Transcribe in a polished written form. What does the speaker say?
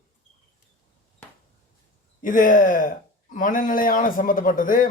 இது மனநிலையான சம்மந்தப்பட்டது.